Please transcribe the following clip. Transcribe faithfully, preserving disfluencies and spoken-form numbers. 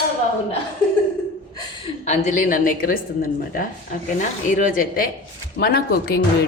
బాగున్నా. అంజలి నన్ను ఎక్కిరిస్తుంది అనమాట, ఓకేనా? ఈరోజైతే మన కుకింగ్.